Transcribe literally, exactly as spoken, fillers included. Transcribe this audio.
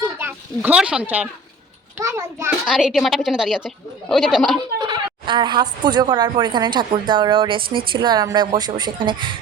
ঘর সঞ্চার। আর এই টেমাটা পেছনে দাঁড়িয়ে আছে, ওই যে টেমা। আর হাফ পুজো করার পর এখানে ঠাকুরদা ওরাও রেস্ট নিচ্ছিল, আর আমরা বসে বসে এখানে।